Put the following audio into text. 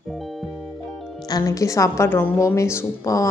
அன்றைக்கி சாப்பாடு ரொம்பவுமே சூப்பராக.